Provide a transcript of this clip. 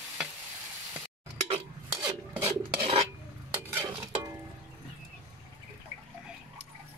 (no speech)